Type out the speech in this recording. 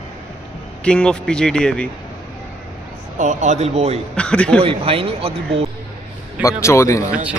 King of PGDAV. Adil boy. Boy भाई नहीं, Adil boy. बकचोदी नहीं।